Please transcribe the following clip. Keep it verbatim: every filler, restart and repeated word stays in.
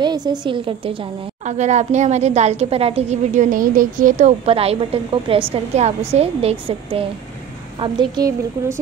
इसे सील करते जाना है। अगर आपने हमारे दाल के पराठे की वीडियो नहीं देखी है तो ऊपर आई बटन को प्रेस करके आप उसे देख सकते हैं। आप देखिए बिल्कुल उसी।